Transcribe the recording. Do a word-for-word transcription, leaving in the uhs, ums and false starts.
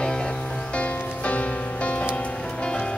வைக்கிறேன்.